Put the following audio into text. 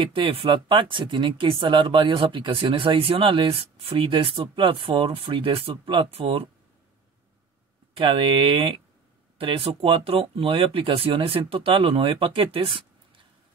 De Flatpak se tienen que instalar varias aplicaciones adicionales: Free Desktop Platform, Free Desktop Platform, KDE 3 o 4, 9 aplicaciones en total o 9 paquetes.